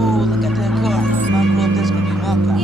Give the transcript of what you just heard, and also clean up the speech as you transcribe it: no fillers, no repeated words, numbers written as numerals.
Look at that car. When I grow up, that's gonna be my car.